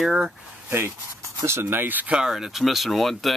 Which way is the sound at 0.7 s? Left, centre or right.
Right.